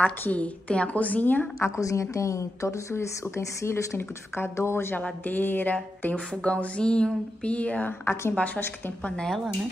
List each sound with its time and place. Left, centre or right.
0.3 s a woman's voice: left
1.6 s a woman's voice: left
5.2 s a woman's voice: left
6.0 s speech: left
8.0 s a woman's voice: left
9.0 s speech: centre